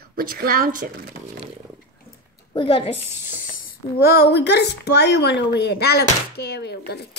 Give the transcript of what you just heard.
Which clown should we use? We got a... Whoa, we got a spider one over here. That looks scary. We got a